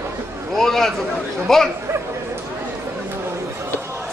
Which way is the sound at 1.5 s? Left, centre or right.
Centre.